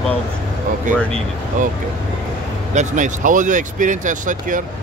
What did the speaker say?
Bulbs where needed. Okay, that's nice. How was your experience as such here?